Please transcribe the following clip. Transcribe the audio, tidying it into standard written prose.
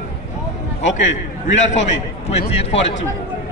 Okay, read that for me. 2842.